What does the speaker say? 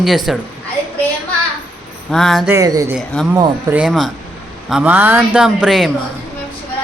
చేస్తాడు. అది ప్రేమ. అదే అదే అదే అమ్మో ప్రేమ, అమాంతం ప్రేమ. మేము.